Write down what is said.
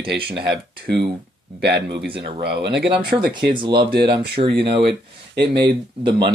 To have two bad movies in a row. And again, I'm sure the kids loved it. I'm sure, you know, it made the money.